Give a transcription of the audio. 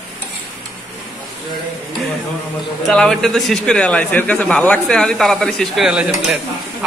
চালাবারটা তো শেষ করে এলাইছে, এর কাছে ভালো লাগছে, আমি তাড়াতাড়ি শেষ করে এলাইছে প্লেট।